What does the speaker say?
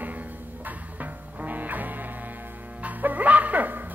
But let me.